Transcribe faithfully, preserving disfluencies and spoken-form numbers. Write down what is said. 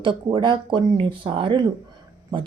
కూడా కొన్నిసారులు.